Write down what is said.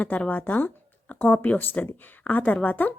తర్వాత కాపీ వస్తుంది. ఆ తర్వాత.